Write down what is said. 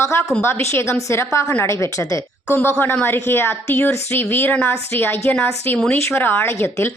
மகா கும்பாபிஷேகம் சிறப்பாக நடைபெற்றது. கும்பகோணம் அருகே அத்தியூர் ஸ்ரீ வீரனார் ஸ்ரீ ஐயனார் ஸ்ரீ முனீஸ்வர ஆலயத்தில்